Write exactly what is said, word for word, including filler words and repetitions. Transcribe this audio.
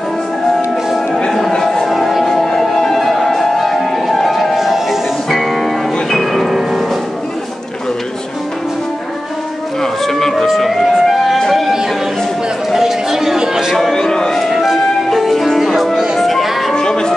¿Qué es lo que dice? No, haceme un resumen.